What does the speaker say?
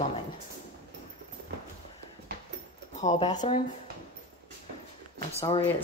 Plumbing. Hall bathroom. I'm sorry.